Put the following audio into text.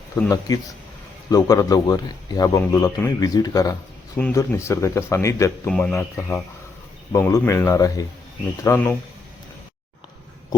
तर नक्कीच लवकरात लवकर ह्या बंगलोला तुम्ही व्हिजिट करा. सुंदर निसर्गाच्या सानिध्यात तुम्हाला आजचा हा बंगलो मिळणार आहे. मित्रांनो.